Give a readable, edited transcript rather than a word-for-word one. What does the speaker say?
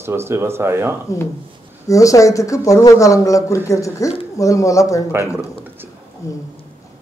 First விவசாயம். விவசாயத்துக்கு பருவ காலங்களை குறிக்கிறதுக்கு முதல் முதலாக பயன்படுத்தப்பட்டுச்சு.